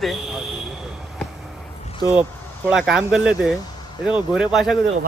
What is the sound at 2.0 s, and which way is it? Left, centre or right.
Speech, centre.